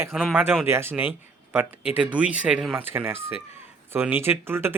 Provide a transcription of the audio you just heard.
এখনও মাঝামাঝি আসে নাই, বাট এটা দুই সাইডের মাঝখানে আসছে। তো নিচের টুলটাতে।